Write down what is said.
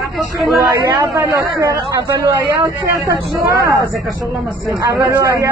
הוא היה אבל עוצר, אבל הוא היה עוצר את התנועה. זה קשור למשאית. אבל הוא היה.